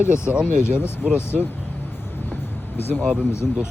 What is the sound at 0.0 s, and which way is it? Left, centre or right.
Speech, left.